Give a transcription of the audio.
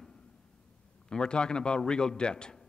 And we're talking about real debt.